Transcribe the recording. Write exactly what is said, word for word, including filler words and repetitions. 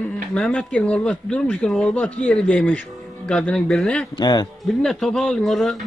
Mehmet gelin olbat durmuşken olbat yeri değmiş kadının birine. Evet. Birine topal orada.